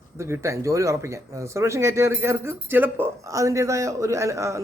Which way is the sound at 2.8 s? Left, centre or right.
Right.